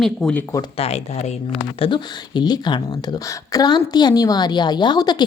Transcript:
ಕೂಲಿ ಕೊಡ್ತಾ ಇದ್ದಾರೆ ಎನ್ನುವಂಥದ್ದು ಇಲ್ಲಿ ಕಾಣುವಂಥದ್ದು. ಕ್ರಾಂತಿ ಅನಿವಾರ್ಯ. ಯಾವುದಕ್ಕೆ?